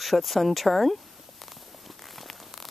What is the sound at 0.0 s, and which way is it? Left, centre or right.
Speech, centre.